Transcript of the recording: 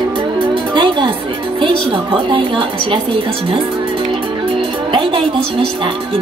タイガース選手の交代をお知らせいたします。代打いたしました。